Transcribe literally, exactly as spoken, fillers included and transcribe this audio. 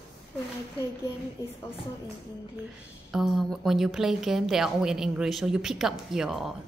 When I play game, it's also in English. Uh, when you play game, they are all in English, so you pick up your.